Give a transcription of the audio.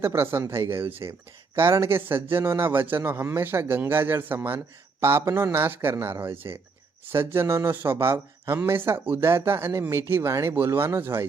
પ્રસન્ન થઈ ગયું છે, કારણ કે સજ્જનોના વચનો હંમેશા ગંગાજળ સમાન પાપનો નાશ કરનાર હોય છે. સજ્જનોનો સ્વભાવ હંમેશા ઉદારતા અને મીઠી વાણી બોલવાનો જ હોય.